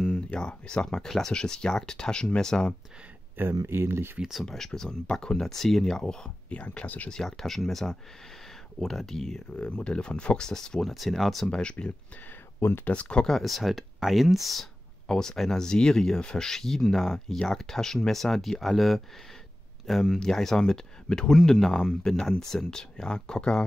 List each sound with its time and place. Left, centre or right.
0.0 s speech: centre
3.3 s speech: right
4.5 s speech: centre
6.5 s speech: left
7.1 s speech: centre
9.7 s speech: left; by 11.4 s centre
11.4 s speech: centre
12.5 s speech: left
12.9 s speech: left
13.3 s speech: centre
15.0 s speech: centre